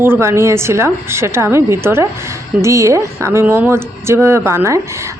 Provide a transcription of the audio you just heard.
পুর বানিয়েছিলাম সেটা আমি ভিতরে দিয়ে আমি মোমো যেভাবে বানাই।